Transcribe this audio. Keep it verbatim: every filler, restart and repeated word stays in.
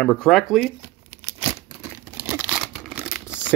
Remember correctly.